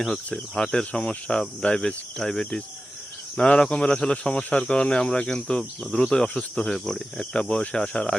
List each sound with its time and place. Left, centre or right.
0.3 s cricket: centre
3.3 s speech: centre
6.3 s cricket: centre